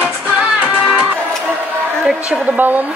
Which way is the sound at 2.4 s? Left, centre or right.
Right.